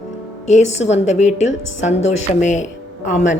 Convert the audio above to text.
இயேசு வந்த வீட்டில் சந்தோஷமே. ஆமென்.